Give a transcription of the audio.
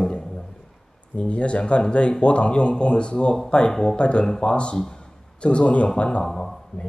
两样的。你要想看，你在佛堂用功的时候拜佛拜得很欢喜，这个时候你有烦恼吗？没。